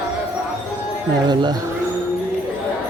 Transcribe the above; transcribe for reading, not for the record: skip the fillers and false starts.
ನಾವೆಲ್ಲ.